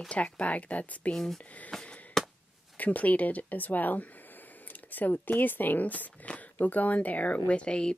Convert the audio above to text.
Tech bag that's been completed as well. So these things will go in there with a